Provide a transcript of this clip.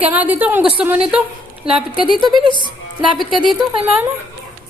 Ka nga dito kung gusto mo nito. Lapit ka dito, bilis. Lapit ka dito kay mama.